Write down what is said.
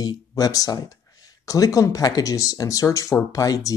website. Click on Packages and search for PyDy.